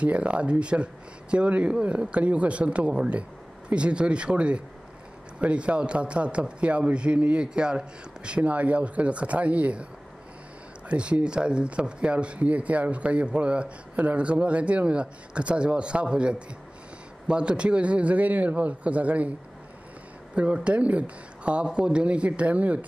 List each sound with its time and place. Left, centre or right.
0.0 s speech: right
10.9 s speech: right
20.3 s speech: right